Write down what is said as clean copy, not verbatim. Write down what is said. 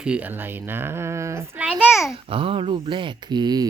คืออะไรนะ Spider. อ๋อ รูปแรกคือ